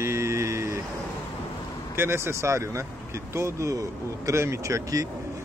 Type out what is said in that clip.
Que é necessário, né? Que todo o trâmite aqui